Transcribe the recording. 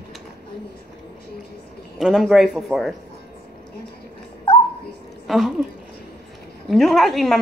And I'm grateful for her. Oh. You don't have to eat my